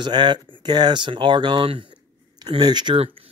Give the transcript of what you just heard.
Gas and argon mixture.